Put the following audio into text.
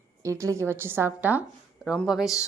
இட்லிக்கு வச்சு சாப்பிட்டா ரொம்பவே.